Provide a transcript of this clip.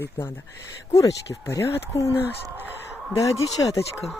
Надо. Курочки в порядку у нас. Да, дівчаточка.